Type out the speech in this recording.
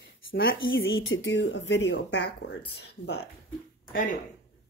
It's not easy to do a video backwards, but anyway.